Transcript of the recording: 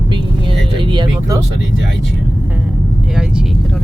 এরিয়ার মতো। গ্রোসারি যে আইজিএ। হ্যাঁ, এই আইজি এখানে।